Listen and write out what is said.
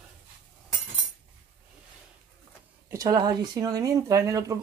Échalas allí, sino de mientras, en el otro.